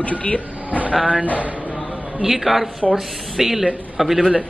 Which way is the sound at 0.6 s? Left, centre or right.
Right.